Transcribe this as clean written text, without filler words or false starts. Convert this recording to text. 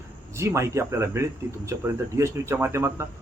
जी माहिती आपल्याला मिळेल ती तुमच्यापर्यंत DS न्यूजच्या माध्यमातून.